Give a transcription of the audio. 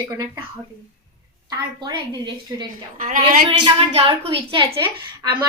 কোনো একটা হবে, তারপরে একদিন রেস্টুরেন্ট যাবো। আর রেস্টুরেন্ট আমার যাওয়ার খুব ইচ্ছে আছে আমার।